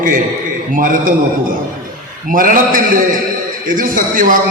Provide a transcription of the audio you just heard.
മരത്തെ നോക്കുക. മരണത്തിന്റെ എതിർ സത്യവാങ്മൂലം.